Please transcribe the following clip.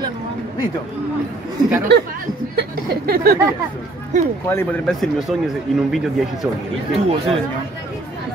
Vito. Caro. Quale potrebbe essere il mio sogno in un video 10 sogni? Il tuo sogno?